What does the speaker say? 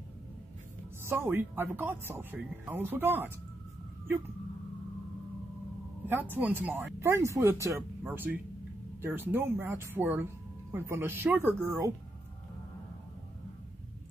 Sorry, I forgot something. I almost forgot. You. That one's mine. Thanks for the tip, Mercy. There's no match for the sugar girl.